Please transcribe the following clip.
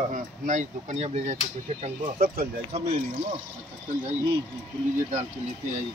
हाँ, नहीं दुकनिया ले जाए तो कैसे टंगबो? सब चल जाए, सब ले लिए ना। अच्छा चल जाइए। तो लीजिए डाल के लेते आइए।